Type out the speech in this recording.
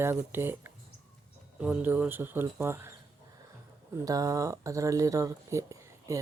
ಆಗುತ್ತೆ. ಒಂದು ಸ್ವಲ್ಪ ಒಂದು ಅದರಲ್ಲಿರೋದಕ್ಕೆ.